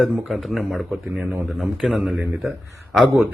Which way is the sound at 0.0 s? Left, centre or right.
Centre.